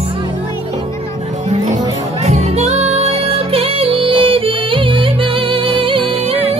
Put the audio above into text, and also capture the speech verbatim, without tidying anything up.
Kına yok ellerime.